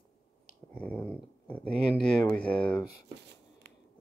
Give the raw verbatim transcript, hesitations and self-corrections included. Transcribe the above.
And at the end here we have